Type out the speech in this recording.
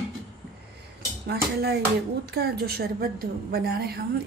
माशाल्लाह ये ऊद का जो शरबत बना रहे हैं हम।